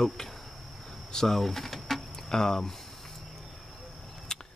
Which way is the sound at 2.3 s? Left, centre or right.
Centre.